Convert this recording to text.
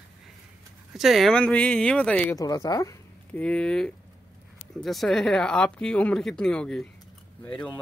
अच्छा हेमंत भैया, ये बताइएगा थोड़ा सा कि जैसे आपकी उम्र कितनी होगी? मेरी उम्र।